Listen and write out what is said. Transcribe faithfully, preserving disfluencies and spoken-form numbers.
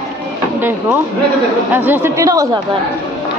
देखो ऐसे ऐसे टेढ़ा हो जाता है।